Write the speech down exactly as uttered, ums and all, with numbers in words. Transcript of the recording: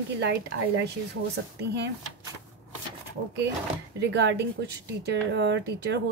की light eye lashes हो सकती हैं। ओके, रिगार्डिंग कुछ टीचर टीचर हो।